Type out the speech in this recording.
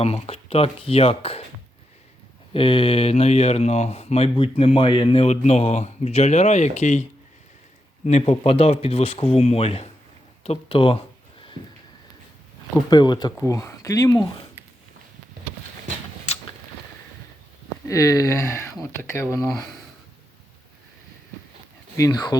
Рамок. Так як, навірно, мабуть, немає ні одного бджоляра, який не попадав під воскову моль. Тобто купив отаку кліму. Отаке воно. Він.